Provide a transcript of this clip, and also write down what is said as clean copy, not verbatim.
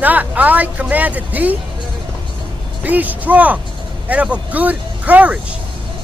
Not I commanded thee? Be strong and of a good courage.